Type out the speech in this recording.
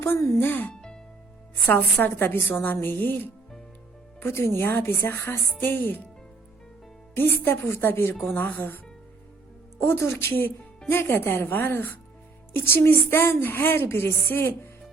Nə? Salsaq da biz ona meyil, bu dünya bizə xas deyil. Biz də burada bir qonağıq. Odur ki, nə qədər varıq, içimizdən hər birisi.